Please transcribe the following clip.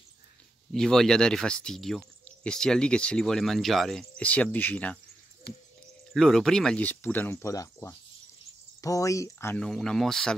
gli voglia dare fastidio e stia lì che se li vuole mangiare e si avvicina. Loro prima gli sputano un po' d'acqua, poi hanno una mossa.